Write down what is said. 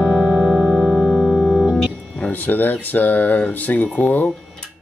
Alright, so that's single coil.